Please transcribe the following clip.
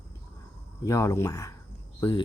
ย่อลงมาปื้ด